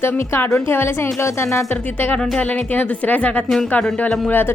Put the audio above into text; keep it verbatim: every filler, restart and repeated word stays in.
तर मी काढून ठेवायला सांगितलं होतं ना, तर तिथे काढून ठेवायला नाही, तिनं दुसऱ्या झाडात नेऊन काढून ठेवायला. मुळात.